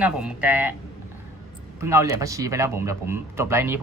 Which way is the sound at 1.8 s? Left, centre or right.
Centre.